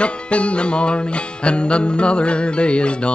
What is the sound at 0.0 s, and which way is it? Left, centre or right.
Music, left.